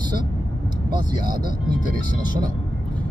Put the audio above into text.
Baseada no interesse nacional.